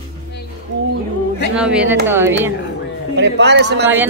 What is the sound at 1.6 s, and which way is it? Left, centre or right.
Speech, centre.